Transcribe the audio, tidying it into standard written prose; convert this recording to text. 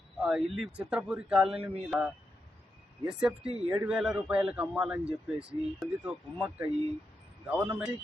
ఇల్లు చిత్రపురి కాలనీ మీద SFT 7,000 రూపాయలకు అమ్మాలని చెప్పేసి మందితో కుమ్మక్కయ్యి గవర్నమెంట్.